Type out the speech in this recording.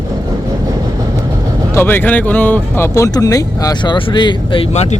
তবে এখানে কোনো পন্টুন নেই, সরাসরি এই মাটি।